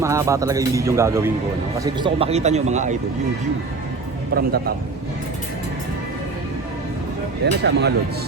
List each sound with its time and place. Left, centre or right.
0.0 s a man's voice: centre
7.4 s speech: right